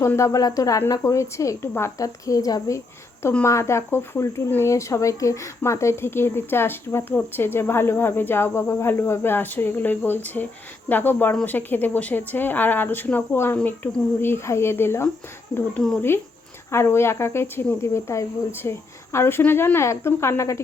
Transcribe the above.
সন্ধ্যাবেলা তো রান্না করেছে, একটু ভাত টাত খেয়ে যাবে। তো মা দেখো ফুল টুল নিয়ে সবাইকে মাথায় ঠেকিয়ে দিচ্ছে, আশীর্বাদ করছে যে ভালোভাবে যাও বাবা, ভালোভাবে আসো, এগুলোই বলছে। দেখো বরমশাই খেতে বসেছে, আর আরুসোনাকেও আমি একটু মুড়ি খাইয়ে দিলাম, দুধ মুড়ি। আর ওই একাকাই চিনি দিবে তাই বলছে। আরুসোনা জানো একদম কান্নাকাটি।